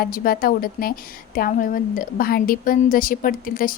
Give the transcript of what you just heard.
अजिबात आवडत नाही. त्यामुळे मग भांडी पण जशी पडतील तशी.